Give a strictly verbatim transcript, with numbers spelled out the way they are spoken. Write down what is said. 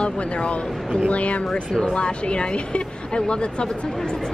Love when they're all glamorous and the lash, you know what I mean? I love that stuff, but sometimes it's